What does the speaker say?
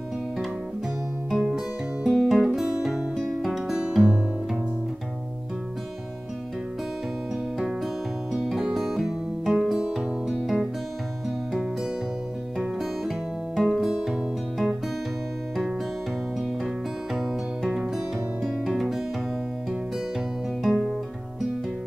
(no speech)